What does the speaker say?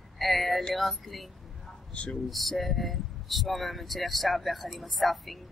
לירן קלינג. שהוא? שהוא המאמן שלי עכשיו ביחד עם אספינג.